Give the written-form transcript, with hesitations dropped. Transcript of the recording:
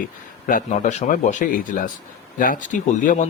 রাত 9টার সময় বসে এজলাস। জাহাজটি হলদিয়া।